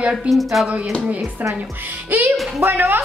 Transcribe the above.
Pintado y es muy extraño. Y bueno, vamos